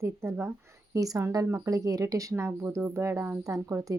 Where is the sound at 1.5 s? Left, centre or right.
Right.